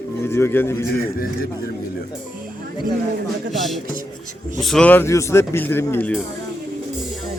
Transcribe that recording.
Video gelince bildirim. Gelince bildirim geliyor. Benim oğlum ne kadar yakışıklı çıkmış. Bu sıralar diyorsun hep bildirim geliyor.